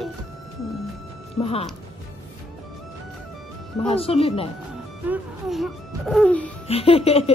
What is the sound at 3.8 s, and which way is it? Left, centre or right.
Speech, centre.